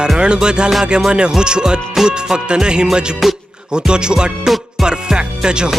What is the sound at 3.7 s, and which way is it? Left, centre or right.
Music, right.